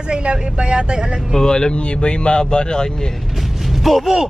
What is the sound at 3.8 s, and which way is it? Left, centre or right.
Speech, centre.